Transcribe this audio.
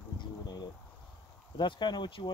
rejuvenate it. But that's kind of what you want.